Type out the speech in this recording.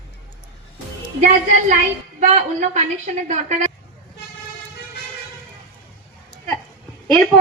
যার যার লাইট বা অন্য কানেকশনের দরকার। এরপর।